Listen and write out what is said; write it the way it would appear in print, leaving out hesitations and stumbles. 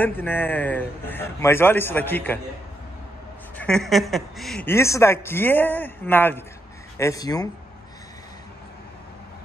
Né? Mas olha isso daqui, cara. Isso daqui é nave, cara. F1.